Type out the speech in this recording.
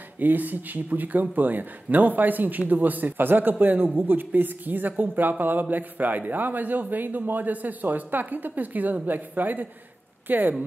esse tipo de campanha. Não faz sentido você fazer uma campanha no Google de pesquisa, comprar a palavra Black Friday. Ah, mas eu vendo moda e acessórios. Tá, quem está pesquisando Black Friday quer